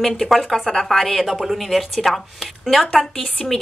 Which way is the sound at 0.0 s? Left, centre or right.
Centre.